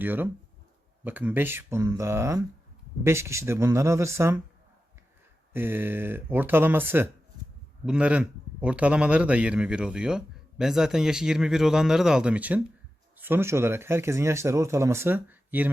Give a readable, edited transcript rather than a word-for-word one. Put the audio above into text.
Diyorum. Bakın 5 bundan, 5 kişi de bundan alırsam ortalaması, bunların ortalamaları da 21 oluyor. Ben zaten yaşı 21 olanları da aldığım için sonuç olarak herkesin yaşları ortalaması 20.